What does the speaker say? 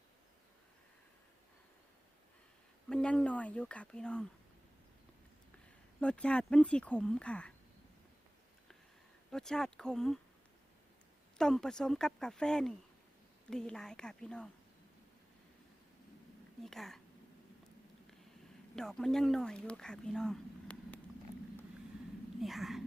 มันยังน้อยอยู่ค่ะพี่น้อง รสชาติมันสิขมค่ะ รสชาติขม ต้มผสมกับกาแฟนี่ ดีหลายค่ะพี่น้อง นี่ค่ะ ดอกมันยังน้อยอยู่ค่ะพี่น้อง นี่ค่ะ